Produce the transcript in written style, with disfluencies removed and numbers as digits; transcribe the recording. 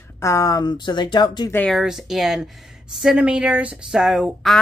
So they don't do theirs in centimeters. So